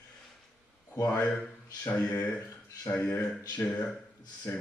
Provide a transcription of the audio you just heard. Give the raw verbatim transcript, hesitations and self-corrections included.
Choir, Shire, Shire, Chair, same.